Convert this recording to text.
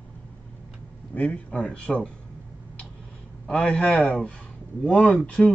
Maybe? All right, so I have 1, 2,